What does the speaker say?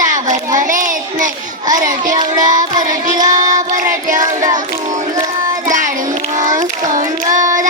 बरोबर येत नाही. अरट एवढं परटी ग, परट एवढं फुल ग, दाढ कोण ग.